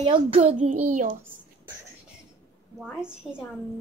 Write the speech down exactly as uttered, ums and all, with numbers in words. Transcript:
Your good ears. Why is his um?